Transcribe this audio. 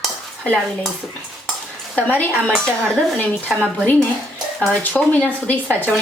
હલાવી લઈશું. તમારે આ મરચાં હળદર અને મીઠામાં ભરીને 6 મહિના સુધી સાચવણી.